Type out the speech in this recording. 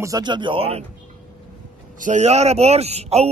مسجل بهورن. سيارة بورش.